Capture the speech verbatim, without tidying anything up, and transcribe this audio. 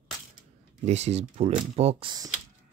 This is bullet box.